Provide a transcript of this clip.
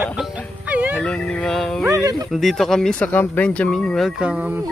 Hello ni Maui. Nandito kami sa Camp Benjamin. Welcome.